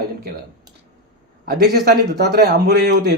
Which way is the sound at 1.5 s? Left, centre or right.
Right.